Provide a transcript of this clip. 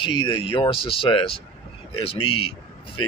Key to your success is me.